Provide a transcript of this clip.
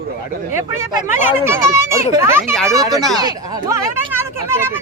ఎప్పుడు చెప్పారు? మళ్ళీ వెనక్కి వెళ్తావేంది? నేను అడుగుతున్నా. నువ్వు అడగడం కాదు, కెమెరా.